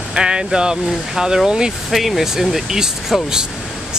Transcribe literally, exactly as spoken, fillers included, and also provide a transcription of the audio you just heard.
And um, how they're only famous in the East Coast.